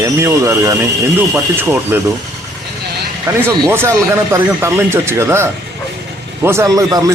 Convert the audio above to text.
MEO గారు కానీ ఎందుకు పట్టించుకోవట్లేదు? కనీసం గోశాలకైనా తరలించవచ్చు కదా. గోశాలకు.